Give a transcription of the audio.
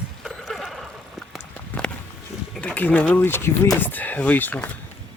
Такий невеличкий виїзд вийшов.